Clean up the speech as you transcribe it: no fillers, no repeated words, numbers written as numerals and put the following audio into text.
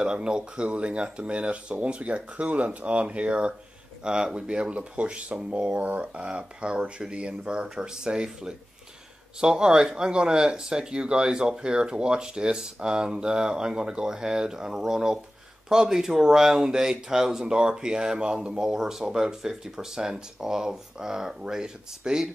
I've no cooling at the minute, so once we get coolant on here, we'll be able to push some more power through the inverter safely. So alright, I'm going to set you guys up here to watch this, and I'm going to go ahead and run up probably to around 8,000 RPM on the motor, so about 50% of rated speed.